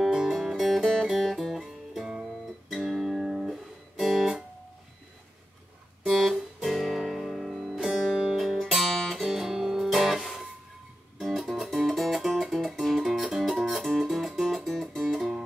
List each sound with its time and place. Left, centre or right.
0.0 s music: centre
6.0 s music: centre